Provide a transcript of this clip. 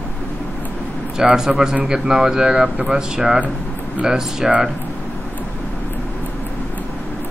400% कितना हो जाएगा आपके पास, 4 प्लस 4।